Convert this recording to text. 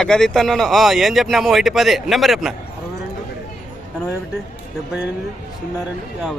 తగ్గదిస్తాను. ఏం చెప్పినాము? 110. నెంబర్ చెప్పినా? 62 81 78 02 50.